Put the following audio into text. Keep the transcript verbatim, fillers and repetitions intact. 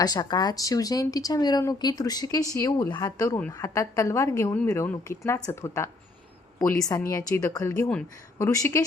अशा काळात शिवजयंतीच्या मिरवणुकीत ऋषिकेश येऊल हा तरुण हातात तलवार घेऊन मिरवणुकीत नाचत होता. पोलिसांनी याची दखल घेऊन ऋषिकेश.